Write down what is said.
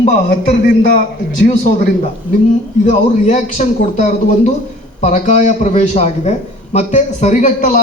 ತುಂಬ ಹತ್ತಿರದಿಂದ ಜೀವಿಸೋದ್ರಿಂದ ಇದು ಅವ್ರ ರಿಯಾಕ್ಷನ್ ಕೊಡ್ತಾ ಇರೋದು ಒಂದು ಪರಕಾಯ ಪ್ರವೇಶ ಆಗಿದೆ. ಮತ್ತು ಸರಿಗಟ್ಟಲ.